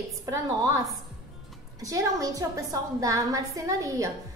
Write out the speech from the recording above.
Para nós, geralmente é o pessoal da marcenaria.